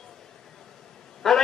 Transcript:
And